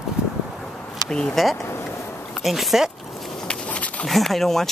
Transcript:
Leave it. And sit. I don't want